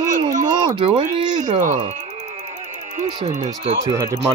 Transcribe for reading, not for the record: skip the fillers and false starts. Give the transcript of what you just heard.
No, do it either. Listen, Mr. 200.